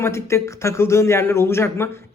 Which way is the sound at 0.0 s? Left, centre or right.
Centre.